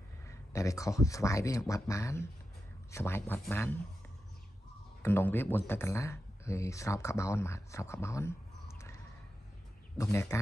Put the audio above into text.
តែវាខុសស្វាយវាយើងបត់បានស្វាយបត់បានកណ្ដុងវា4ទឹកកន្លះហើយស្រោបកាបោនបាទស្រោបកាបោនដុំនៃការ។